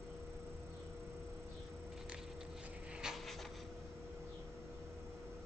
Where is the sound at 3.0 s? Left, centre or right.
Centre.